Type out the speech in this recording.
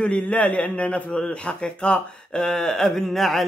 لله، لأننا في الحقيقة أبنا على.